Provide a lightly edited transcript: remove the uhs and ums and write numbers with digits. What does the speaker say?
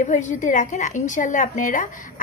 এভাবে যদি রাখেন ইনশাল্লাহ আপনারা।